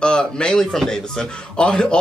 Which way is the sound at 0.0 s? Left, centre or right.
Left.